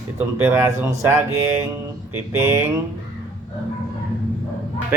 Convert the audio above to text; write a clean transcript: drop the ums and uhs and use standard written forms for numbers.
7 pirasong saging, piping.